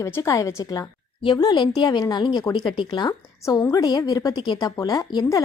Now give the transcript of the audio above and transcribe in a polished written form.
வச்சு காய வச்சுக்கலாம். எவ்வளோ லென்த்தியாக வேணும்னாலும் நீங்கள் கொடி கட்டிக்கலாம். ஸோ உங்களுடைய விருப்பத்துக்கு ஏற்றா போல் எந்த